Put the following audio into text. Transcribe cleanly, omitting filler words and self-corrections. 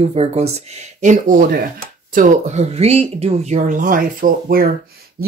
Virgos in order to redo your life where